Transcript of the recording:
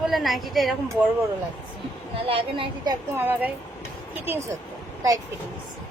বলে নাইটিটা এরকম বড় বড় লাগছে, নাহলে আগে নাইটিটা একদম আমার গায়ে ফিটিংস হতো, টাইট ফিটিংস।